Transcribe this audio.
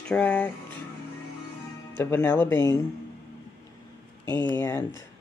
Extract, the vanilla bean, and